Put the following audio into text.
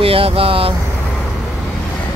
We have